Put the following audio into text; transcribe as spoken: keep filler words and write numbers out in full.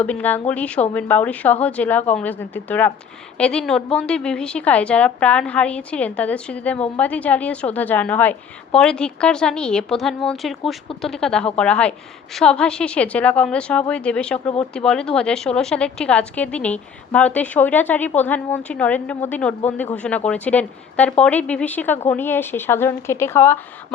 রবীন গাঙ্গুলি, সৌমেন বাউরি সহ জেলা কংগ্রেস নেতৃত্বরা। এদিন নোটবন্দির বিভীষিকায় যারা প্রাণ হারিয়েছিলেন তাদের স্মৃতিতে মোমবাতি জ্বালিয়ে শ্রদ্ধা জানানো হয়। পরে ধিক্কার জানিয়ে প্রধানমন্ত্রীর কুশপুত্তলিকা দাহ করা হয়। সভা শেষে জেলা কংগ্রেস সভাপতি দেবেশ চক্রবর্তী বলে, দু হাজার ষোলো সালের ঠিক আজকের দিনেই ভারতের স্বৈরাচারী প্রধানমন্ত্রী নরেন্দ্র মোদী নোটবন্দি ঘোষণা করেছিলেন। তারপরেই বিভীষিকা ঘনিয়ে এসে সাধারণ খেটে খাওয়া।